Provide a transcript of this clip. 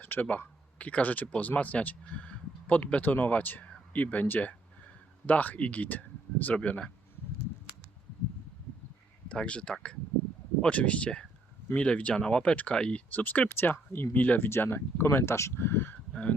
Trzeba kilka rzeczy pozmacniać, podbetonować i będzie dach i git zrobione. Także tak. Oczywiście mile widziana łapeczka i subskrypcja i mile widziany komentarz.